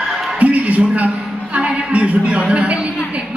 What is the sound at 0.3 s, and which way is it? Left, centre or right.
A man's voice, right.